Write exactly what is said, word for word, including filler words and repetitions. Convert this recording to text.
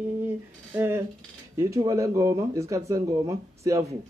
Eh ithuba lengoma, isikhathi sengoma, siyavuma.